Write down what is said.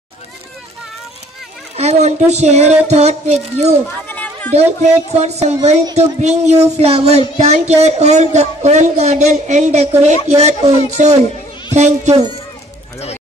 I want to share a thought with you. Don't wait for someone to bring you flowers. Plant your own garden and decorate your own soul. Thank you.